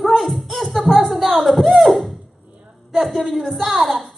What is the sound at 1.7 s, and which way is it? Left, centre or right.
Music, centre.